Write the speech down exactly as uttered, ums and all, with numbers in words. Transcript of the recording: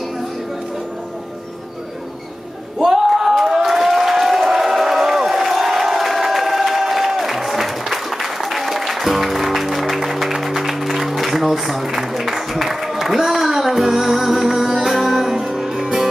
It's an old song for you guys. La la la la.